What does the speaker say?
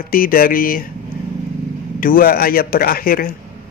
Arti dari dua ayat terakhir.